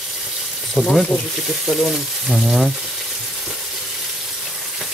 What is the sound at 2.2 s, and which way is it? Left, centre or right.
Frying, centre.